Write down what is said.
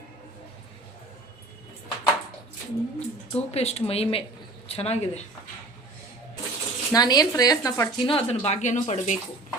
ಟೂಪೇಸ್ಟ್ ಮಹಿಮೆ ಚೆನ್ನಾಗಿದೆ. ನಾನೇನು ಪ್ರಯತ್ನ ಪಡ್ತೀನೋ ಅದನ್ನು ಭಾಗ್ಯನೂ ಪಡಬೇಕು.